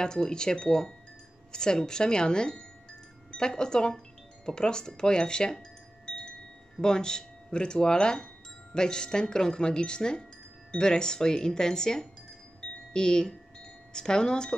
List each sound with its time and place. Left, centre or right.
0.0 s speech: centre
6.0 s wind chime: centre
6.8 s speech: centre